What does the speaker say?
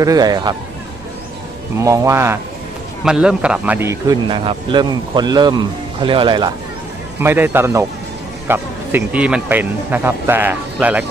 รื่อยๆครับ ผมมองว่า มันเริ่มกลับมาดีขึ้นนะครับ เริ่มคนเริ่มเขาเรียกอะไรล่ะ ไม่ได้ตระหนก กับสิ่งที่มันเป็นนะครับ แต่หลายๆ